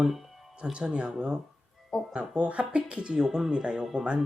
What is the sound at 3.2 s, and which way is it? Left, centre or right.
Speech, centre.